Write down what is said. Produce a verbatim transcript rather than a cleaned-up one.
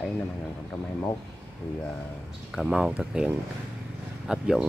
Năm hai nghìn không trăm hai mươi mốt thì Cà Mau thực hiện áp dụng.